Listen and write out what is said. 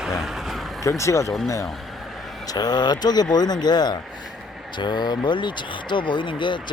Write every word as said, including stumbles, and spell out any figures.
예, 경치가 좋네요. 저쪽에 보이는 게, 저 멀리 저쪽 보이는 게.